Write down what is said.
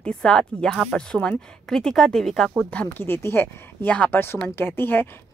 साथ यहाँ पर सुमन कृतिका देविका को धमकी देती है। यहाँ पर सुमन कहती है।